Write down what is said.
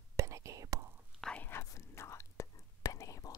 Been able, I have not been able.